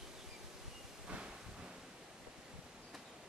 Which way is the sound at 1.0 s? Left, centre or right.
Right.